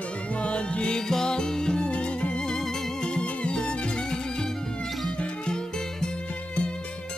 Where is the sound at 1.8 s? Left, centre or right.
Left.